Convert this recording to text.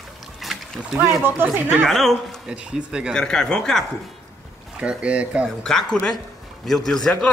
Ué, voltou sem nada? Pegar não. É difícil pegar. Era carvão ou caco? É caco. É um caco, né? Meu Deus, e agora?